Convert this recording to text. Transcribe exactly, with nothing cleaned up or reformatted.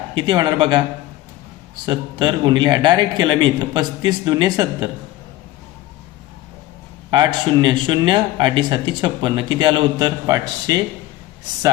किती होणार बघा. सत्तर गुणिले, डायरेक्ट केलं मी इथं, पस्तीस दुने सत्तर, आठ शून्य शून्य, आठी साती छप्पन्न. किती आलं उत्तर? पाचशे.